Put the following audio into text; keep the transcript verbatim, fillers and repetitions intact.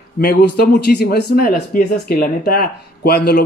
Me gustó muchísimo. Es una de las piezas que la neta, cuando lo